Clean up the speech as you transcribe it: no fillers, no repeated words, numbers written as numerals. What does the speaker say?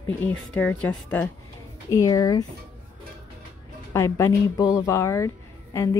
Easter, just the ears by Bunny Boulevard. And